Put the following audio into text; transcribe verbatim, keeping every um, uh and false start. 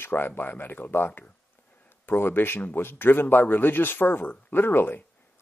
Prescribed by a medical doctor. Prohibition was driven by religious fervor, literally.